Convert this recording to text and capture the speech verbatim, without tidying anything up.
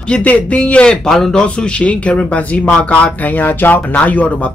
ပြင်သစ်အသင်းရဲ့ဘာလွန်ဒေါဆုရှင်ကယ်ရင်ဘန်ဇီမာကဒဏ်ရာကြောင့်အနားယူရတော့မှာ။